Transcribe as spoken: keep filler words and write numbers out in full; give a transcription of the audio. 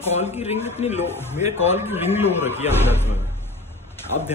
Call की ring इतनी लो, मेरे कॉल की रिंग लो हो रखी है अंदर में। आप।